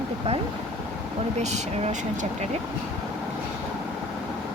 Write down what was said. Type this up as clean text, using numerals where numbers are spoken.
Paper পরিবেশ রসায়ন চ্যাপ্টারে।